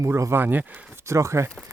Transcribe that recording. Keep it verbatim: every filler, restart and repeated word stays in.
Murowanie w trochę